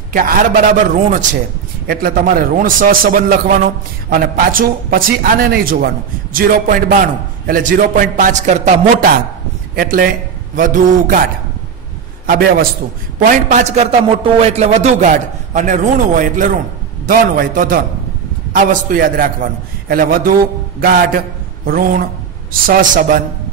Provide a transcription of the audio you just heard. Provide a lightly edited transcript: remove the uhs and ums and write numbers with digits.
કે આર બરાબર ઋણ છે એટલે તમારે ઋણ સહસંબંધ લખવાનો, અને પાછું પછી આને નહીં જોવાનું. 0.92 એટલે 0.5 કરતા મોટા એટલે વધુ ગાઢ. આ બે વસ્તુ, 0.5 કરતા મોટું હોય એટલે વધુ ગાઢ અને ઋણ હોય એટલે ઋણ, ધન હોય તો ધન. આ વસ્તુ યાદ રાખવાનું. એટલે વધુ ગાઢ, ઋણ, સહસંબંધ.